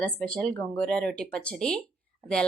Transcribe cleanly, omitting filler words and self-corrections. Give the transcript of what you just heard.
Special గోంగూర రోటి పచ్చడి. అది ఎలా